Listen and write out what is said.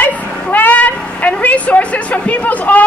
Land, and resources from peoples all